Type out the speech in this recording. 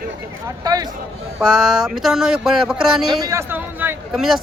28. मित्रांनो, एक बकरा आणि कमी जास्त होऊन जाईल. कमी जास्त.